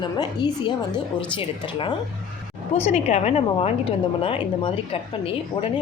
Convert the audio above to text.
நம்ம ஈஸியாக வந்து உரித்து எடுத்துடலாம். பூசணிக்காவை நம்ம வாங்கிட்டு வந்தோம்னா இந்த மாதிரி கட் பண்ணி உடனே.